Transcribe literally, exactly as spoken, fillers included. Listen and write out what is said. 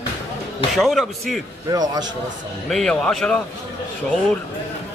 وشعور أبو السيد مية وعشرة بس. مية وعشرة شعور.